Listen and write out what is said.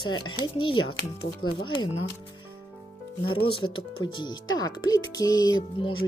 Це геть ніяк не повпливає на розвиток подій. Так, плітки можуть.